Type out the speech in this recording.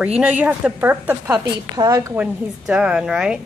You know you have to burp the puppy pug when he's done, right?